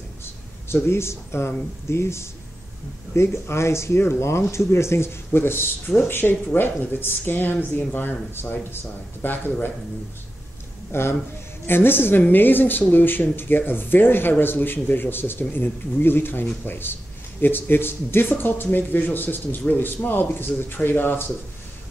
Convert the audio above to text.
Things. So these big eyes here, long tubular things with a strip-shaped retina that scans the environment side to side. The back of the retina moves. And this is an amazing solution to get a very high-resolution visual system in a really tiny place. It's difficult to make visual systems really small because of the trade-offs of